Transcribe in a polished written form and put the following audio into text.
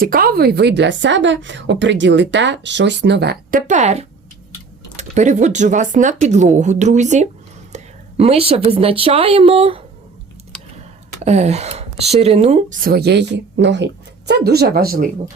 Цікаво, і ви для себе оприділите щось нове. Тепер переводжу вас на підлогу, друзі. Ми ще визначаємо ширину своєї ноги. Це дуже важливо.